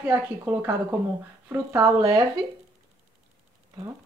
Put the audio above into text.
Aqui colocado como frutal leve, tá?